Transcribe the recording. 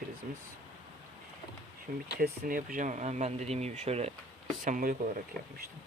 Prizimiz. Şimdi bir testini yapacağım hemen. Ben dediğim gibi şöyle sembolik olarak yapmıştım.